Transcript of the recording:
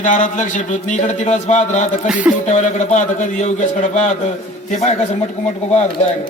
दारात लक्ष ठेवत नाही, इकडे तिकडेच पाहत राहत, कधी तुट्यावाल्याकडे पाहत, कधी योगेशकडे पाहत. ते पाय कसं मटकू मटकू पाहत.